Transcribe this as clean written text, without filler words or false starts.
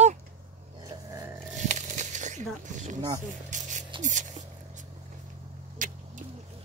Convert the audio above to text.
Na.